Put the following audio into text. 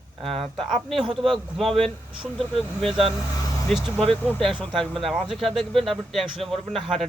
তা আপনি হয়তোবা ঘুমাবেন, সুন্দর করে ঘুমিয়ে যান, নিশ্চিতভাবে কোনো টেনশন থাকবে না। মাংস খেয়ে দেখবেন আপনি টেনশনে মরবেন না, হার্ট।